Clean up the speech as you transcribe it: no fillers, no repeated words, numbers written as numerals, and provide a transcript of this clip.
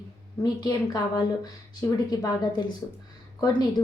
మీకేం కావాలో శివుడికి బాగా తెలుసు. కొన్ని.